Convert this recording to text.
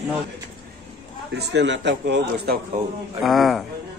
रिश्ते नाता को गोश्ता खाओ। हाँ।